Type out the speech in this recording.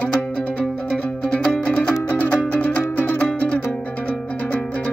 (no speech)